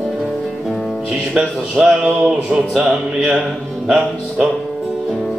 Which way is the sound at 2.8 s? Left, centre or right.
Centre.